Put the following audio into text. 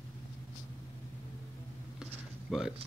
But